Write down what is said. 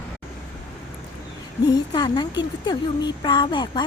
นี่จ้ะนั่งกินก๋วยเตี๋ยวอยู่มีปลาแหวกว่าย